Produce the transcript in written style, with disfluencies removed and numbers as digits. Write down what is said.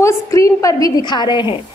वो स्क्रीन पर भी दिखा रहे हैं।